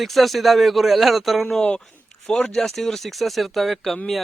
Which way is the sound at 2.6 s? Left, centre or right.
Centre.